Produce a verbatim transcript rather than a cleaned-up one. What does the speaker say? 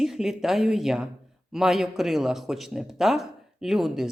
Літаю я. Маю крила, хоч не птах, люди.